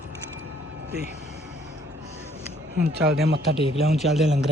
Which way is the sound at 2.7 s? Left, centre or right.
Right.